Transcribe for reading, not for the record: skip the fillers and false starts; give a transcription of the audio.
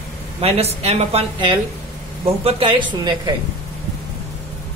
Minus m upon L बहुपद का एक शून्यक है।